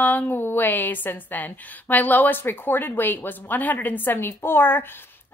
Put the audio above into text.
way since then. My lowest recorded weight was 174.